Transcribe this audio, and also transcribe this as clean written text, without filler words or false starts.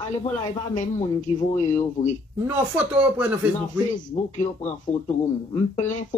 Ale pou la, e pa menm moun ki voye yo vre. Non, foto yo pran nan Facebook, wi. Nan Facebook yo pran foto m. M plen.